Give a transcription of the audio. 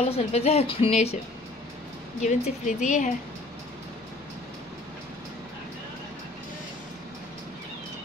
خلص الفيديو هيكون ناشف. يا بنتي افرديها.